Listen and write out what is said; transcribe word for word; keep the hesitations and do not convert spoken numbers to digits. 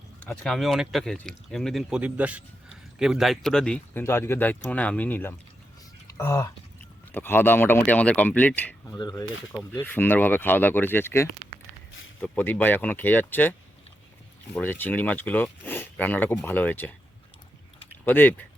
আজকে আমি অনেকটা খেয়েছি। এমনি দিন প্রদীপ দাসকে দায়িত্বটা দিই, কিন্তু আজকে দায়িত্ব মনে হয় আমি নিলাম। তো খাওয়া দাওয়া মোটামুটি আমাদের কমপ্লিট। আমাদের হয়ে গেছে কমপ্লিট। সুন্দরভাবে খাওয়া দাওয়া করেছি আজকে। তো প্রদীপ ভাই এখনও খেয়ে যাচ্ছে, বলেছে চিংড়ি মাছগুলো রান্নাটা খুব ভালো হয়েছে। প্রদীপ।